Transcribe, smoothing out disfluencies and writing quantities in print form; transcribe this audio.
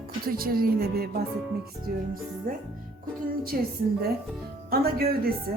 Kutu içeriğiyle bir bahsetmek istiyorum size. Kutunun içerisinde ana gövdesi,